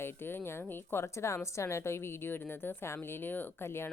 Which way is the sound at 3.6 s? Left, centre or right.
Left.